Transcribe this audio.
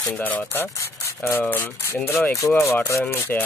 తర్వాత ఇందులో ఎక్కువగా వాటర్ చేయాలి.